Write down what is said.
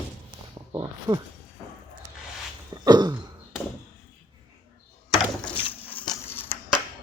Opo.